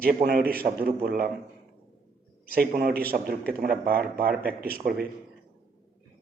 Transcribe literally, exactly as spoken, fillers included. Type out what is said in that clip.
যে পনেরোটি শব্দরূপ বললাম, সেই পনেরোটি শব্দরূপকে তোমরা বারবার প্র্যাকটিস করবে।